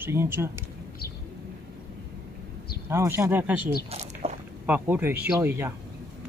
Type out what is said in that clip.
10英尺。然后现在开始把火腿削一下。